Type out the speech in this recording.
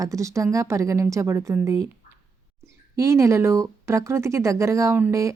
అదృష్టంగా పరిగణించబడుతుంది. ఈ నెలలో ప్రకృతికి దగ్గరగా ఉండే